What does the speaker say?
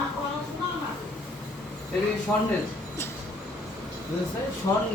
এটা স্বর্ণের, বুঝেছে? স্বর্ণের।